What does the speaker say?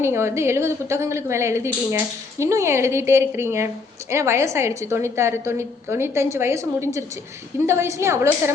நீங்கள் வந்து 70 புத்தகங்களுக்கு மேலே எழுதிட்டீங்க, இன்னும் ஏன் எழுதிட்டே இருக்கிறீங்க? ஏன்னா வயசாயிடுச்சு, 96 95 வயசு முடிஞ்சிருச்சு. இந்த வயசுலேயும் அவ்வளோ சிரமம்.